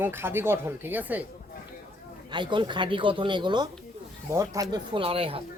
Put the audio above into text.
Khadi cotton, ঠিক আছে, icon khadi cotton, এগুলো বহর থাকবে ফুল 2.5 হাত।